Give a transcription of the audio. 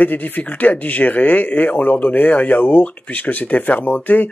Des difficultés à digérer et on leur donnait un yaourt puisque c'était fermenté.